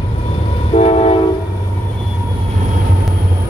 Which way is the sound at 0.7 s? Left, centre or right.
Left.